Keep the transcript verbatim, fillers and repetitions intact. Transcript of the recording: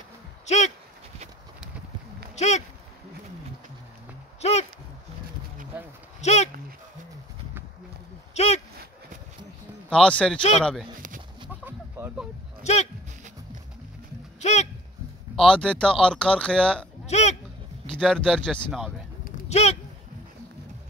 Çık. Çık. Çık. Çık. Çık. Daha seri çıkar abi. Pardon. Çık. Çık. Adeta arka arkaya Çık. gider dercesine abi. Çık.